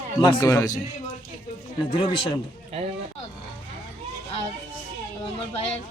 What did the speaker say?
বোনকে মেরেছে। মানে দৃঢ় বিশ্বাস আমরা। আর আমার ভাইয়ের।